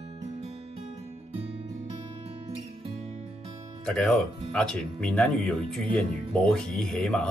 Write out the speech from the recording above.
大家好，阿琴。闽南语有一句谚语：“无鱼虾嘛。”